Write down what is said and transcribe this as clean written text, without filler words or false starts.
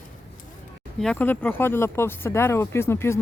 Я коли проходила повз це дерево пізно-пізно.